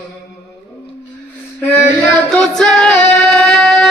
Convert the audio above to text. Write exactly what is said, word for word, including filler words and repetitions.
Hey, ya to.